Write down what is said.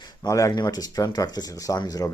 No ale jak nie macie sprzętu, a chcecie to sami zrobić,